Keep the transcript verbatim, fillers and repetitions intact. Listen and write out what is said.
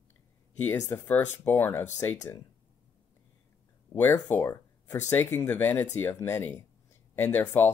He is the firstborn of Satan. Wherefore, forsaking the vanity of many, and their false